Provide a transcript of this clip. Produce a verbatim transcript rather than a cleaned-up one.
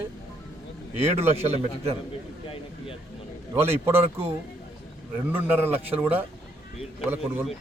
ఏడు లక్షల మెట్రిక్ టన్నులు. ఇవాళ ఇప్పటివరకు రెండున్నర లక్షలు కూడా ఇవాళ కొనుగోలు.